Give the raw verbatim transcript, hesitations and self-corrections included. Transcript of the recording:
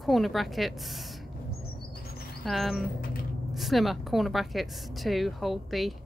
Corner brackets, um, slimmer corner brackets to hold the